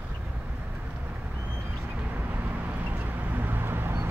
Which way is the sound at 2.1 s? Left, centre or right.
Right.